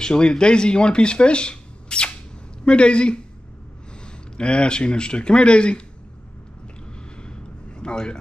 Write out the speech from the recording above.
She'll eat it. Daisy, you want a piece of fish? Come here, Daisy. Yeah, she ain't interested. Come here, Daisy. I'll eat it.